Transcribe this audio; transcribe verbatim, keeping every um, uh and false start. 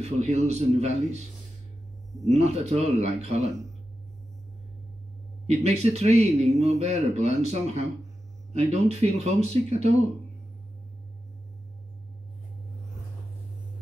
Hills and valleys, not at all like Holland. It makes the training more bearable, and somehow I don't feel homesick at all.